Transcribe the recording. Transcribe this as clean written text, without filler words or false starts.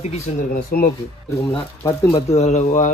Piece வந்துருக்கணும். சுமக்கு இருக்கும்னா 10 10.